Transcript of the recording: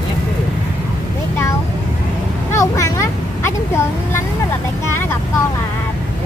Biết đâu. Nó hung hăng lắm. Ở trong trường lánh nó là đại ca, nó gặp con là.